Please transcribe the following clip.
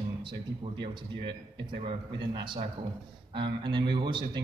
So people would be able to view it if they were within that circle. And then we were also thinking